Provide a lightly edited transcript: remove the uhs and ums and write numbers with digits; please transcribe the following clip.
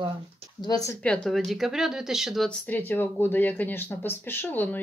25 декабря 2023 года я, конечно, поспешила, но